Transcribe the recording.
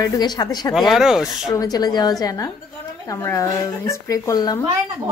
ঢুকে সাথে সাথে রুমে চলে যাওয়া যায় না, আমরা স্প্রে করলাম।